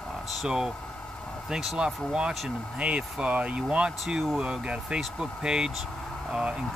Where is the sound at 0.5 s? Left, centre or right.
Centre.